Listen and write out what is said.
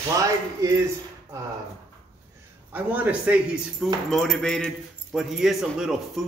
Klyde is, I want to say he's food motivated, but he is a little food